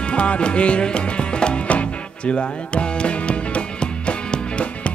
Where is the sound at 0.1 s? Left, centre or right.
Left.